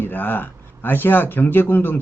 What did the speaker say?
아시아 경제공동.